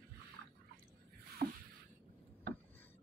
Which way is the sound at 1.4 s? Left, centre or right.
Right.